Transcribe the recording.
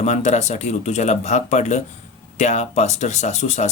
धर्मांतरासाठी ऋतुजाला भाग पाडलं त्या पास्टर सासू.